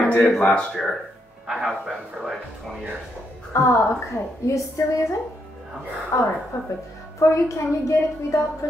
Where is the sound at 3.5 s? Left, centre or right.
Left.